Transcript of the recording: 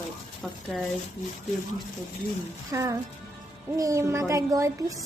Pakai filter Mr. Bean. Ha. Ni makan goreng pisang.